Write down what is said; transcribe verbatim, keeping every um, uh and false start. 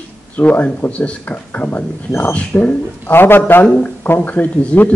So einen Prozess kann man nicht nachstellen, aber dann konkretisiert.